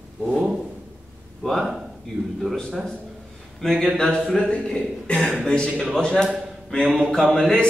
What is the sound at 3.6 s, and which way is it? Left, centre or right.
Speech, centre.